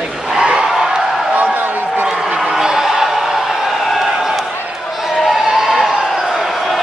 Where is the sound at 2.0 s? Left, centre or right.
Centre.